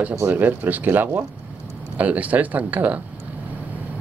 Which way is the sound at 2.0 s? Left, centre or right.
Right.